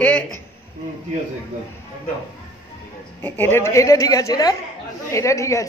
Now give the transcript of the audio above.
ঠিক আছে একদম। এটা ঠিক আছে না? এটা ঠিক আছে।